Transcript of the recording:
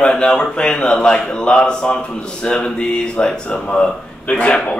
Right now, we're playing like a lot of songs from the 70s, like some Example.